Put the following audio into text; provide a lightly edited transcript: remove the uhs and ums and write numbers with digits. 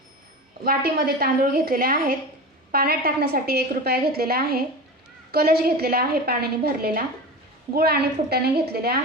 वाटीमध्ये तांदूळ घेतलेले आहेत. पाण्यात टाकण्यासाठी 1 रुपया घेतलेला आहे. कलश घेतलेला आहे पाण्याने भरलेला. गूळ आणि फुटाणे घेतलेले आहे.